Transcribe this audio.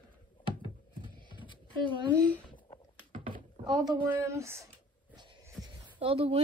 Blue one. All the worms. All the worms.